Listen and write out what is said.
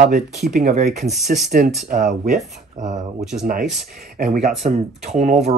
At keeping a very consistent width, which is nice. And we got some tonal